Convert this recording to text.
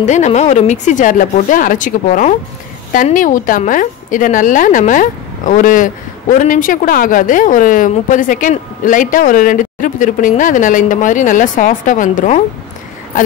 வந்து நம்ம ஒரு மிக்சி ஜாரில் போட்டு அரைச்சிக்க போகிறோம். தண்ணி ஊற்றாமல் இதை நல்லா நம்ம ஒரு நிமிஷம் கூட ஆகாது, ஒரு 30 செகண்ட் லைட்டாக ஒரு 2 திருப்பு திருப்புனிங்கன்னா அது நல்லா இந்த மாதிரி நல்லா சாஃப்டாக வந்துடும். அது.